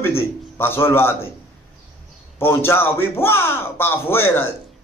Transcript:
Pasó el bate. Ponchado, ¡buah! Para afuera.